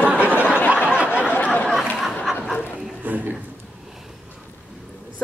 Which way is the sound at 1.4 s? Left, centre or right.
Left.